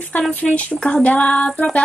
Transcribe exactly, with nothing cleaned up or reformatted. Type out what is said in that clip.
Ficar na frente do carro dela, ela atropela.